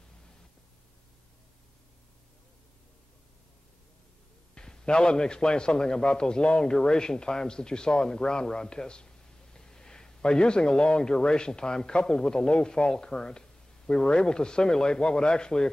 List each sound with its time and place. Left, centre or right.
4.6 s a man's voice: left